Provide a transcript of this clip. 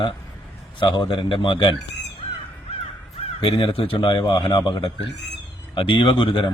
സഹോദരന്റെ മകൻ പെരിഞ്ഞനത്ത് വെച്ചുണ്ടായ വാഹനാപകടത്തിൽ അതീവ ഗുരുതരമായി.